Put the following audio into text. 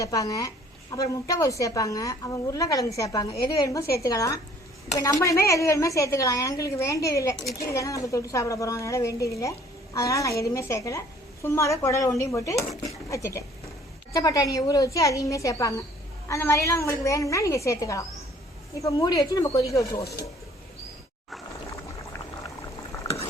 சேர்ப்பாங்க, அப்புறம் முட்டைக்கோஸ் சேர்ப்பாங்க, அப்புறம் உருளைக்கிழங்கு சேர்ப்பாங்க. எது வேணுமோ சேர்த்துக்கலாம். இப்போ நம்மளுமே எது வேணுமோ சேர்த்துக்கலாம். எங்களுக்கு வேண்டியதில்லை. இட்லிக்கு தானே நம்ம தொட்டு சாப்பிட போகிறோம், அதனால் வேண்டியதில்லை. அதனால் நான் எதுவுமே சேர்க்கலை. சும்மாவே குடலை ஒண்டியும் போட்டு வச்சுட்டேன். பச்சை பட்டாணியை ஊற வச்சு அதையுமே சேர்ப்பாங்க. அந்த மாதிரிலாம் உங்களுக்கு வேணும்னா நீங்கள் சேர்த்துக்கலாம். இப்போ மூடி வச்சு நம்ம கொதிக்க விட்டுருவோம்.